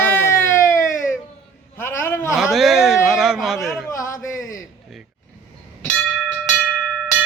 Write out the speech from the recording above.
হর হর মহাদেব, হর হর মহাদেব। মহাদেব। ঠিক।